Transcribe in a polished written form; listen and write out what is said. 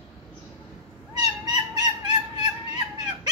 (no speech)